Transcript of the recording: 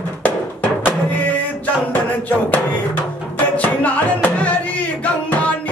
चंदन चौकी।